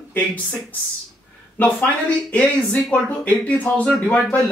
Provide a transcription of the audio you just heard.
86. Now finally A is equal to 80,000 divided by